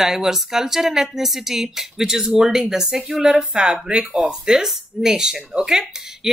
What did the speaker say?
Diverse culture and ethnicity, which is holding the secular fabric of this nation. Okay.